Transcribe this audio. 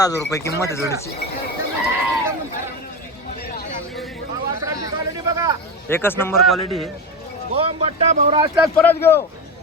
हजार रुपये किंमत आहे जोडीची. वासराची क्वालिटी बघा. एकच नंबर क्वालिटी आहे. गोम बट्टा भोवरा असल्यास परत घेऊ.